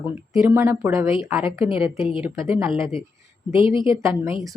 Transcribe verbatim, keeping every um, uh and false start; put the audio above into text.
திருமண புடவை அரக்கு நிறத்தில் இருப்பது நல்லது. தெய்வீகத்தன்மை.